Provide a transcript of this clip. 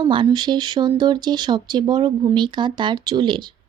মানুষের সৌন্দর্যে সবচেয়ে বড় ভূমিকা তার চুলের।